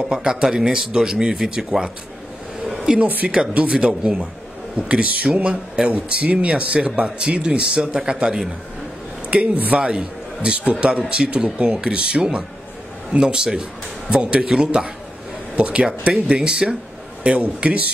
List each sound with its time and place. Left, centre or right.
0.1 s speech: centre
2.7 s a sound: centre
3.0 s speech: right
9.3 s speech: right